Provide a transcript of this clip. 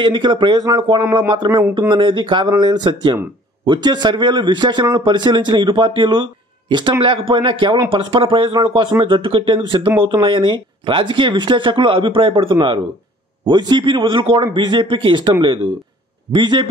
ఎన్నికల ప్రయోజనాల కోణంలో మాత్రమే ఉంటుందనేది కాదనలేని సత్యం. వచ్చే సర్వేలు, విశ్లేషణలను పరిశీలించిన ఇరు పార్టీలు ఇష్టం లేకపోయినా కేవలం పరస్పర ప్రయోజనాల కోసమే జట్టు కట్టేందుకు సిద్ధమవుతున్నాయని రాజకీయ విశ్లేషకులు అభిప్రాయపడుతున్నారు. వైసీపీని వదులుకోవడం బీజేపీకి ఇష్టం లేదు. బీజేపీ.